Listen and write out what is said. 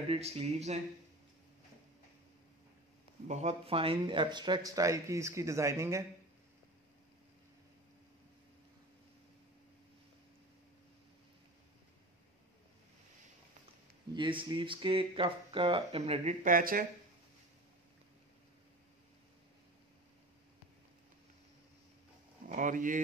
Sleeves हैं, बहुत fine abstract style की इसकी डिजाइनिंग है। ये स्लीव्स के कफ का एम्ब्रॉयडर्ड पैच है और ये।